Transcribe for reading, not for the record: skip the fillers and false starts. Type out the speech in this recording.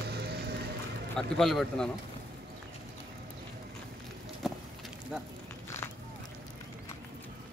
అరటిపళ్ళు పెడుతున్నాను.